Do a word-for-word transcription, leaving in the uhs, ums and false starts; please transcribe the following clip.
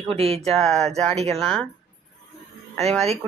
குட்டி ஜா ஜாடிகள்லாம் அதே மாதிரி.